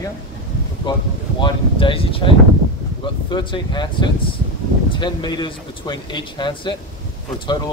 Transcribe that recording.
We've got wired in daisy chain. We've got 13 handsets, 10 meters between each handset for a total